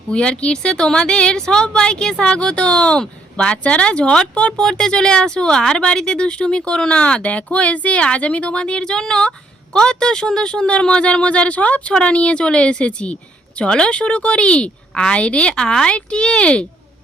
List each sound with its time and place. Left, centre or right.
0.1 s speech: left